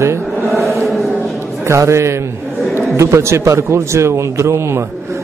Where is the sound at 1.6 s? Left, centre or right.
Right.